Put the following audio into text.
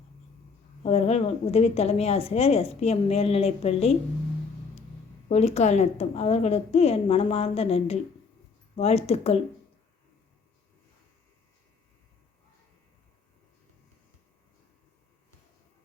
அவர்கள் உதவி தலைமை ஆசிரியர், SPM மேல்நிலைப்பள்ளி, ஒலிக்கால்நத்தம் அவர்களுக்கு என் மனமார்ந்த நன்றி, வாழ்த்துக்கள்.